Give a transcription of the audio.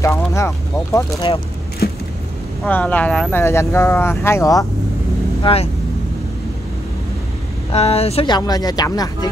Tròn luôn thấy không? Bộ phốt được theo. Là này là dành cho hai ngựa. Rồi. Số dòng là nhà chậm nè, chỉ.